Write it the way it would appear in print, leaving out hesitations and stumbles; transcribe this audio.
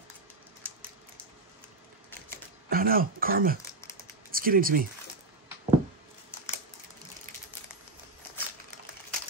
No, no, karma. It's getting to me.